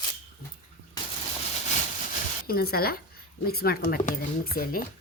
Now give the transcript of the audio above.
ಇನ್ನೊಂದು ಸಲ ಮಿಕ್ಸ್ ಮಾಡ್ಕೊಂಬರ್ತಿದ್ದೇನೆ ಮಿಕ್ಸಿಯಲ್ಲಿ.